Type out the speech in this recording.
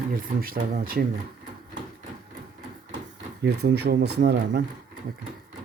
Yırtılmışlardan açayım da. Yırtılmış olmasına rağmen bakın.